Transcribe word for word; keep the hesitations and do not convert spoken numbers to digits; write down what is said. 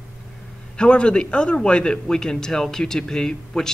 However, the other way that we can tell Q T P, which